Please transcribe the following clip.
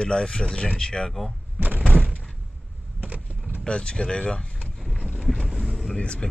Life residencia को touch करेगा। Please पे।